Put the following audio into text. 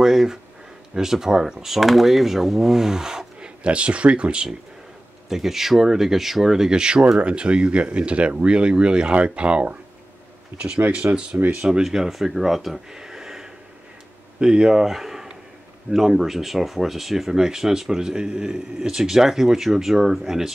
Wave, there's the particle. Some waves are, woo, that's the frequency. They get shorter, they get shorter, they get shorter until you get into that really, really high power. It just makes sense to me. Somebody's got to figure out the numbers and so forth to see if it makes sense. But it's exactly what you observe, and it's